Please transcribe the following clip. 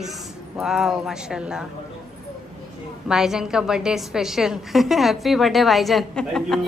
वाह माशाल्लाह, भाईजान का birthday special. Happy birthday भाईजान।